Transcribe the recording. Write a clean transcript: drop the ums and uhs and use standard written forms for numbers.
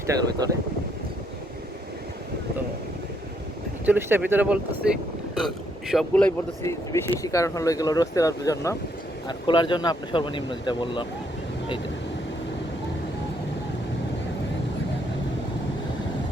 টাকার ভিতরে। তো 40টার ভিতরে বলতেছি সবগুলাই বলতেছি বেশি বেশি, কারণ হলো এগুলো রোস্তের জন্য আর খোলার জন্য আপনি সর্বনিম্ন যেটা বললাম এইটা।